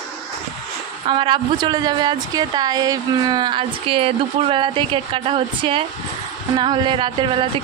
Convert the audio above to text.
আমার আব্বু চলে যাবে আজকে, তাই আজকে দুপুরবেলাতেই কেক কাটা হচ্ছে, না হলে রাতের বেলাতে।